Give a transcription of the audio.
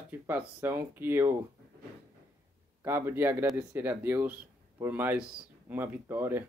Satisfação que eu acabo de agradecer a Deus por mais uma vitória.